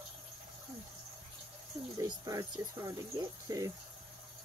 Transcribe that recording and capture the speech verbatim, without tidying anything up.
Some of these parts is hard to get to.